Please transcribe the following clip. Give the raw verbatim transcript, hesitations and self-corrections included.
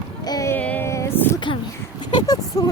Ee, sulu kamyon. Sulu.